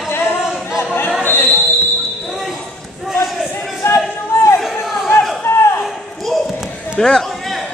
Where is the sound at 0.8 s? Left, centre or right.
Left.